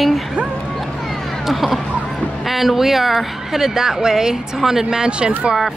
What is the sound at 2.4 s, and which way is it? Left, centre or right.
Speech, centre.